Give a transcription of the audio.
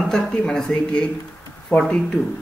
130 minus 88, 42.